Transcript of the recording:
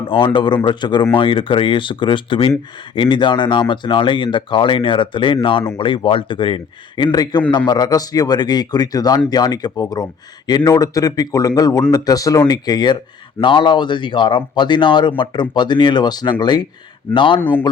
ஆண்டவரும் இரட்சகருமாய் இருக்கிற இயேசு கிறிஸ்துவின் இனிதான நாமத்தினாலே இந்த காலை நேரத்திலே நான் உங்களை வாழ்த்துகிறேன். இன்றைக்கும் நம்ம ரகசிய வருகை குறித்து தான் தியானிக்க போகிறோம். என்னோடு திருப்பிக் கொள்ளுங்கள். 1 தெசலோனிக்கேயர் 4வது அதிகாரம் 16 மற்றும் 17 வசனங்களை நான்.